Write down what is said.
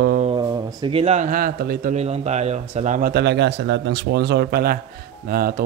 Sige lang ha, tuloy-tuloy lang tayo. Salamat talaga sa lahat ng sponsor pala na.